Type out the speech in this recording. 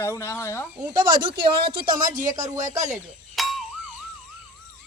આવું ના હોય હો. હું તો બધું કહેવાનો છું, તમારે જે કરવું હોય કરી લેજો.